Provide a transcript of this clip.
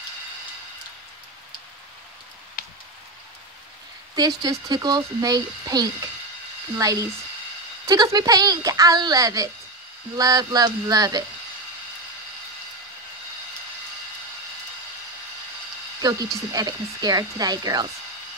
This just tickles me pink, ladies. Tickles me pink. I love it. Love, love, love it. Go get you some Epic Mascara today, girls.